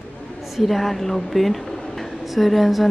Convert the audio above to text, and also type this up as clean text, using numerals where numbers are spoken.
Se det här i lobbyn. Så är det en sån.